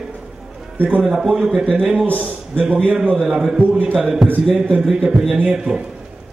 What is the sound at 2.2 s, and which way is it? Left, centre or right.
Speech, right.